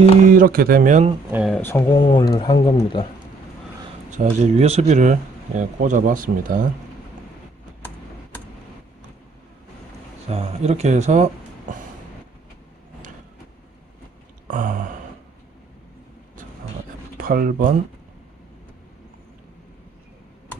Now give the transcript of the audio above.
이렇게 되면 성공을 한 겁니다. 자, 이제 USB를 꽂아 봤습니다. 자, 이렇게 해서 F8번.